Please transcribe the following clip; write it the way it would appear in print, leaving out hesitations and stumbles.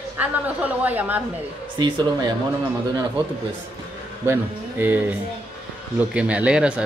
Ah, no, solo voy a llamar, me dijo. Sí, solo me llamó, no me mandó una foto, pues. Bueno, lo que me alegra saber.